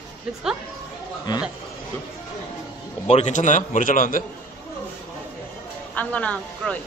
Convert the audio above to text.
Looks good? 응. 어때? 머리 괜찮나요? 머리 잘랐는데? I'm gonna grow it.